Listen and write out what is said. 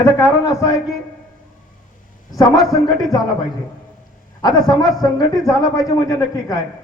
याचं कारण असं आहे की समाज संघटित झाला पाहिजे. आता समाज संघटित झाला पाहिजे म्हणजे नक्की काय?